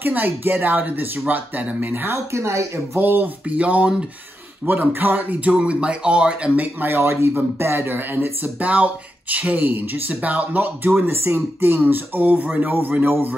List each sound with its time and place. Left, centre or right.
0.0 s speech: right
2.0 s speech: right
3.0 s speech: right
4.6 s speech: right; by 6.5 s centre
6.5 s speech: right
7.0 s speech: right
11.0 s speech: right